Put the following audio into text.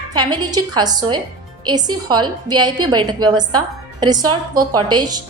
फॅमिलीची खास सोय, AC hall, VIP बैठक व्यवस्था, रिसॉर्ट व कॉटेज.